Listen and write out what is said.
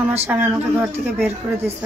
আমার স্বামী আমাকে ঘর থেকে বের করে দিয়েছে।